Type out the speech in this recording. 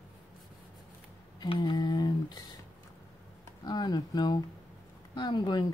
And I don't know, I'm going